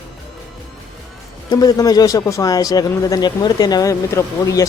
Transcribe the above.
તો મિત્રો, તમે જોઈ શકો છો, આ છે હનુમાન દાદાની એક મૂર્તિ અને હવે મિત્રો પહોંચી ગયા.